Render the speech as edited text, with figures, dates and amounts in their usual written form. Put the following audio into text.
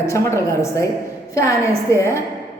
చెమటలు కారుస్తాయి. ఫ్యాన్ వేస్తే.